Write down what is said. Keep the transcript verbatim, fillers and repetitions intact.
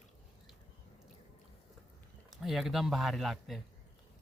एकदम भारी लागते.